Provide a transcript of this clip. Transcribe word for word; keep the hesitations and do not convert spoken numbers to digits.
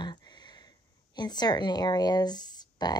In certain areas, but.